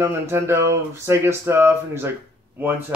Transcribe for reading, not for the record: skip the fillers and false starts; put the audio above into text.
Nintendo, Sega stuff, and he's like, 1 second.